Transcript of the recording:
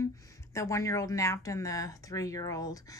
The 1-year-old napped and the 3-year-old.